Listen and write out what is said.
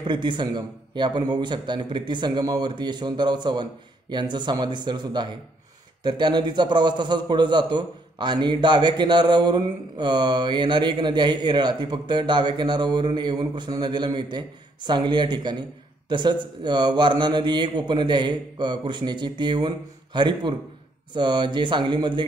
प्रीती संगम हे आपण बघू शकता आणि प्रीती संगमावरती यशवंतराव चव्हाण यांचं समाधीस्थळ सुद्धा आहे. तर त्या नदीचा प्रवास तसाच पुढे जातो आणि डाव्या किनाऱ्यावरून येणारी एक नदी आहे येरळा, ती फक्त डाव्या किनाऱ्यावरून येऊन कृष्णा नदीला मिळते सांगली या ठिकाणी. तसंच वारणा नदी एक उपनदी आहे कृष्णेची, ती येऊन हरिपूर जे सांगलीमधले.